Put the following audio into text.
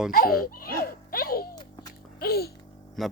Łączy. Na